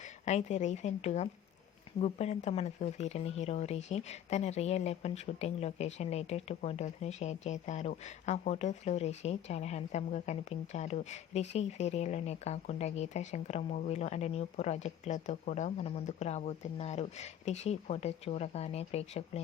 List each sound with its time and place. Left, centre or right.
0.3 s speech: left